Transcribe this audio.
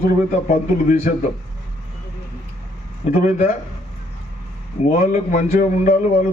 అవసరమైతే ఆ పంతులు తీసేద్దాం. అర్థమైందా? వాళ్ళకు మంచిగా ఉండాలి, వాళ్ళు.